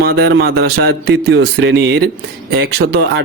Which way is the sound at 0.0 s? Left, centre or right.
Right.